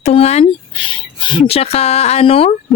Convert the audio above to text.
Tungan. Tsaka ano,